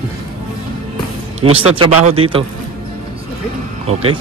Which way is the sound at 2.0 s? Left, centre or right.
Centre.